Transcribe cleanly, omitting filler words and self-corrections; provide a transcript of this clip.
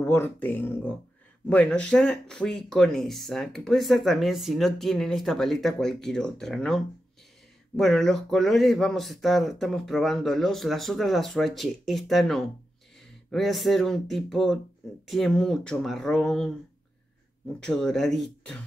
Rubor tengo. Bueno, ya fui con esa, que puede ser también si no tienen esta paleta cualquier otra, ¿no? Bueno, los colores estamos probándolos. Las otras las swatché, esta no. Voy a hacer un tipo, tiene mucho marrón, mucho doradito.